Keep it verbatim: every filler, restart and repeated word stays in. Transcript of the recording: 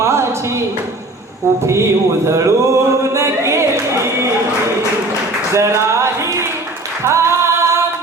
माझी उभी उधळून गेली जराही.